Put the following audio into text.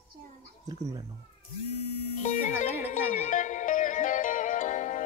இருக்குங்களா இன்னும்? எடுக்கிறாங்க.